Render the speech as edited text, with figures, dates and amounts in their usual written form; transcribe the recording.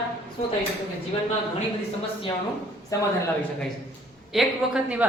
શું થાય છે? તો કે જીવનમાં ઘણી બધી સમસ્યાઓનું સમાધાન લાવી શકાય છે. એક વખતની વાત.